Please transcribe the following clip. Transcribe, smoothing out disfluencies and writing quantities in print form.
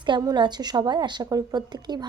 কেমন আছো সবাই? আশা করি প্রত্যেকেই।